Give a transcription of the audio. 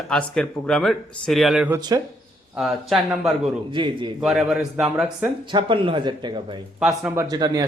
আজকের প্রোগ্রামের সিরিয়ালের হচ্ছে 4 নাম্বার গরু। জি জি। গড় এভারেজ দাম রাখছেন 56,000 টাকা ভাই। 5 নাম্বার যেটা নিয়ে।